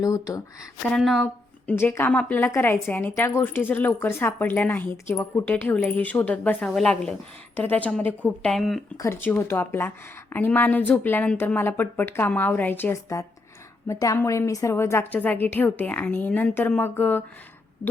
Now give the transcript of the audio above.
होतं, कारण जे काम आपल्याला करायचं आहे आणि त्या गोष्टी जर लवकर सापडल्या नाहीत किंवा कुठे ठेवलं हे शोधत बसावं लागलं तर त्याच्यामध्ये खूप टाईम खर्ची होतो आपला. आणि माणूस झोपल्यानंतर मला पटपट कामं आवरायची असतात, मग त्यामुळे मी सर्व जागच्या जागी ठेवते आणि नंतर मग.